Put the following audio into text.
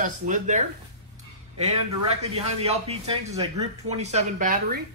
Lid there. And directly behind the LP tanks is a Group 27 battery.